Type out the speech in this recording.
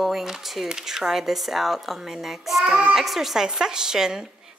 Going to try this out on my next exercise session.